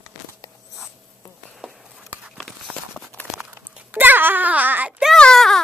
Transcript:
Да, да.